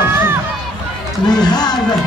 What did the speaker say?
We have.